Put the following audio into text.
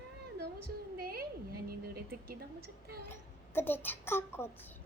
너무 좋은데? 이한이 노래 듣기 너무 좋다. 근데 착할 거지.